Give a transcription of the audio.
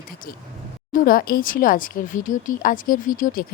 থাকি। বন্ধুরা, এই ছিল আজকের ভিডিওটি। আজকের ভিডিওটি।